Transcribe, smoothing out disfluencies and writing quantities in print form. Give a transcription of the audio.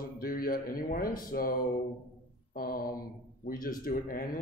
Due yet anyway, so we just do it annually.